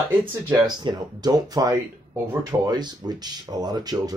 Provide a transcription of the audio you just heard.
It suggests, don't fight over toys, which a lot of children